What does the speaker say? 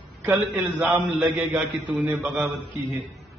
कल इल्जाम लगेगा कि तूने बगावत की है।